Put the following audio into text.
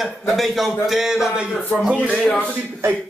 Een beetje hautaine, een beetje... Familie. Hey,